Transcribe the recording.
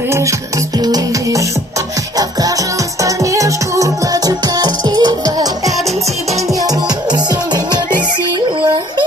Крышка, сплю и вижу. Я вкрашилась в парнишку, плачу как ива. Рядом тебя не было, все меня бесило.